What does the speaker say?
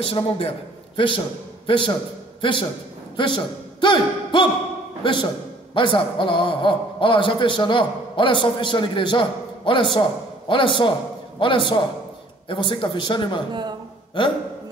Fechando a mão dela. Fechando, fechando, fechando, fechando. Tem, vamos! Fechando. Mais rápido. Olha lá, ó, ó. Olha lá, já fechando, ó. Olha só fechando, igreja, ó. Olha só, olha só, olha só. É você que está fechando, irmã? Não. Hã?